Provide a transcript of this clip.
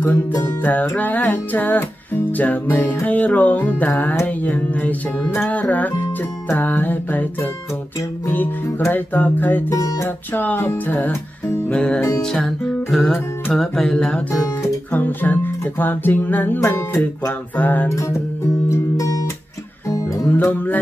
คนตั้งแต่แรกเจอจะไม่ให้ร้องได้ยังไงฉันน่ารักจะตายไปเธอคงจะมีใครต่อใครที่แอบชอบเธอเหมือนฉันเพ้อเพ้อไปแล้วเธอคือของฉันแต่ความจริงนั้นมันคือความฝัน ลมลมแ